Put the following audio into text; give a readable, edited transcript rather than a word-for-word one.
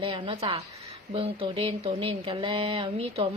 แล้วเนาะจ้ะเบิ่งตัวเด่นตัวเน้นกันแล้ว มีตัว